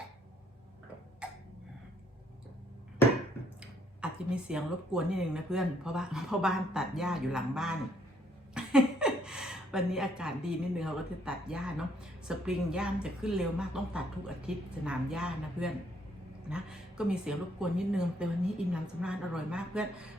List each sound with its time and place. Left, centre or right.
3.6 s speech: centre
8.5 s a sound: centre
10.8 s speech: centre